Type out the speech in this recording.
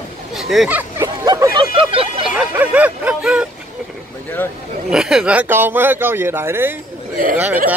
Chi? Ra con á, con về đại đi. Ra người ta.